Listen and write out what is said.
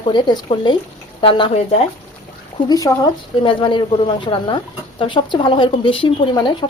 করে টেস্ট করলেই রান্না হয়ে যায়। খুবই সহজ এই মেজবানির গরুর মাংস রান্না। তবে সবচেয়ে ভালো হয় এরকম বেশি পরিমাণে সব।